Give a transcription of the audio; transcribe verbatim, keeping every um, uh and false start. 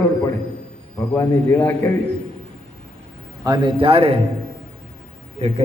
પડે. ભગવાનની લીલા કેવી છે! અને ત્યારે એ.